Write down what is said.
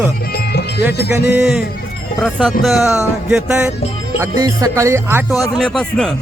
या ठिकाणी प्रसाद घेत आहेत. अगदी सकाळी 8 वाजल्यापासनं.